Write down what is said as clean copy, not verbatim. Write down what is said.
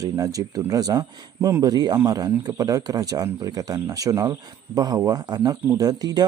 Najib Tun Razak memberi amaran kepada Kerajaan Perikatan Nasional bahawa anak muda tidak